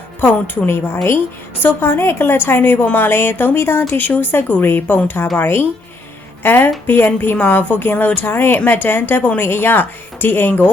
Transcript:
ဖုံထူနေပါတယ်။ဆိုဖာနဲ့ကုလားထိုင်တွေပေါ်မှာလည်းသုံးပြီးသားတစ်ရှူးစက္ကူတွေပုံထားပါတယ်။ Airbnb မှာ booking လုပ်ထားတဲ့မှတ်တမ်းဓာတ်ပုံတွေအရဒီအိမ်ကို